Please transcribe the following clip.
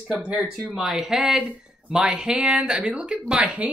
Compared to my head, my hand. I mean, look at my hand.